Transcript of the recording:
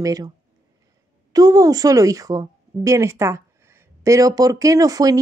Tuvo un solo hijo, bien está, pero ¿por qué no fue